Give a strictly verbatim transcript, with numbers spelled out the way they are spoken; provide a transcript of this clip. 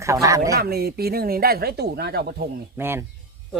ข้าวน้ำเด้ น้ำนี่ปีหนึงนี่ได้เท่าไหร่ตู้นะเจ้าบ่ทงนี่ แม่น.